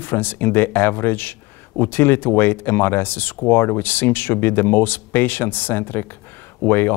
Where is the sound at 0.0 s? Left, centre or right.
Left.